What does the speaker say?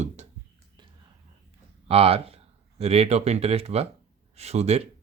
R rate of interest বা সুদের।